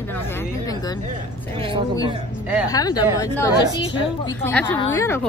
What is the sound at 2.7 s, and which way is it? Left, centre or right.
Speech, centre.